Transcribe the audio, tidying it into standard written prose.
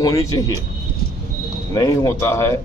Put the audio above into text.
होनी चाहिए, नहीं होता है।